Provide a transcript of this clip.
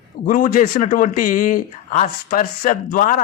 గురువు చేసినటువంటి ఆ స్పర్శ ద్వారా.